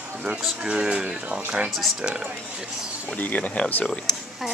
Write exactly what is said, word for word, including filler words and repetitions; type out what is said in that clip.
Looks good. All kinds of stuff. Yes. What are you gonna have, Zoe?